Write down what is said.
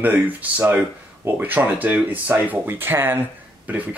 Moved. So what we're trying to do is save what we can, but if we